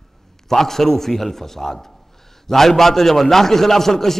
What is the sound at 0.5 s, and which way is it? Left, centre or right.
A man's voice, centre.